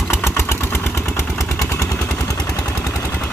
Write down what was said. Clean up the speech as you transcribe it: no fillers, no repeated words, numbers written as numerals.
(no speech)